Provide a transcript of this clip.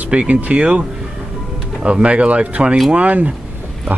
Speaking to you of Megalife 21, the